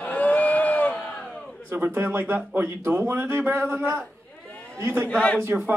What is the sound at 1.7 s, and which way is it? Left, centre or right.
Speech, right.